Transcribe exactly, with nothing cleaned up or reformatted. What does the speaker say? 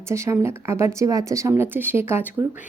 সামলাক, আবার যে বাচ্চা সামলাচ্ছে সে কাজ করুক।